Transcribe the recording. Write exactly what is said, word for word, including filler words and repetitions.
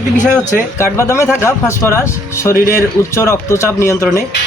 একটি বিষয় হচ্ছে, কাঠবাদামে থাকা ফসফরাস শরীরের উচ্চ রক্তচাপ নিয়ন্ত্রণে।